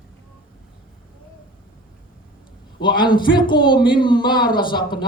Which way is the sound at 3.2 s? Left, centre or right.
Centre.